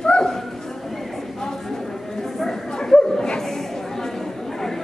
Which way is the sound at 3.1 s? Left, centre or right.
Centre.